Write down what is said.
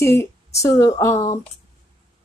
to